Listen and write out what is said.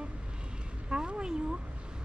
How are you?